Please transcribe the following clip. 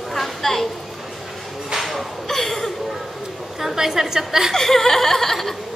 乾杯。乾杯されちゃった。